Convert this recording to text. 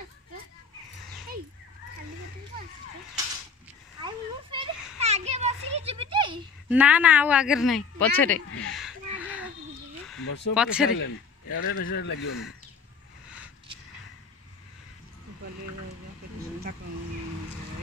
ନା ନା, ଆଉ ଆଗରେ ନାହିଁ, ପଛରେ। ପଛରେ। ଲାଗିବନି।